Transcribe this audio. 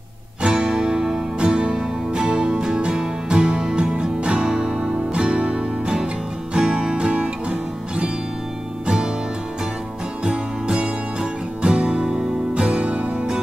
(no speech)